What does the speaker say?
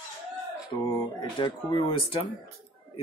তো এটা খুবই ওয়েস্টার্ন।